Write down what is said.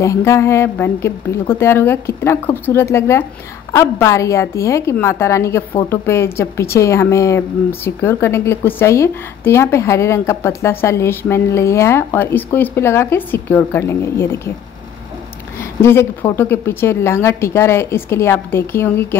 लहंगा है बन के बिल्कुल तैयार हो गया, कितना खूबसूरत लग रहा है। अब बारी आती है कि माता रानी के फ़ोटो पे जब पीछे हमें सिक्योर करने के लिए कुछ चाहिए, तो यहाँ पे हरे रंग का पतला सा लेस मैंने लिया है और इसको इस पे लगा के सिक्योर कर लेंगे। ये देखिए, जैसे कि फ़ोटो के पीछे लहंगा टिका रहे, इसके लिए आप देखी होंगी कि।